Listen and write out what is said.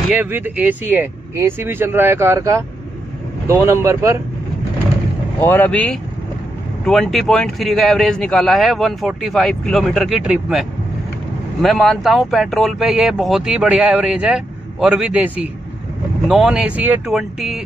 ये with AC है, AC भी चल रहा है कार का 2 नंबर पर। और अभी 20.3 का एवरेज निकाला है 145 किलोमीटर की ट्रिप में। मैं मानता हूँ पेट्रोल पे ये बहुत ही बढ़िया एवरेज है, और with AC. Non AC है 20।